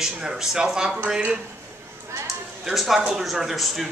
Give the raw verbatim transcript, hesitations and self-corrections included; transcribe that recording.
That are self-operated, their stockholders are their students.